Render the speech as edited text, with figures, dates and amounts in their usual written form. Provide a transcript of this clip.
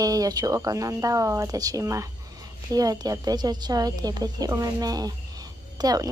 Giờ chú có non đau thì chị mà thì giờ thì bé cho chơi thì bé thì ôm mẹ mẹ. Theo.